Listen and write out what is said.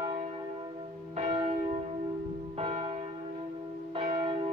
(no speech)